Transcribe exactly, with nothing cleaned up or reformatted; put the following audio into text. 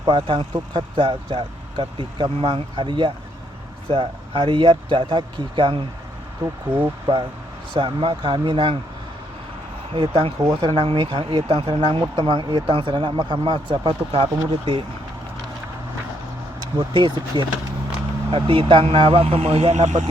ปาทังทุกขัสสะจะกติกัมมังอริยสะอริยัจจะทักขิกังทุกขูปสมะคามินัง เอตังโขสรนังเมขังเอตังสรนังมุตตมังเอตังสรณะมะคัมมะสัพพทุกขาปมุตติ บทที่สิบเจ็ด อตีตังนาวะขเมยนะปฏิ